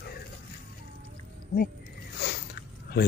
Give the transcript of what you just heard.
Ni.